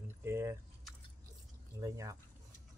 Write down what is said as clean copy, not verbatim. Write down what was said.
ມັນແກ່ ມັນເລີຍຫຍາບ.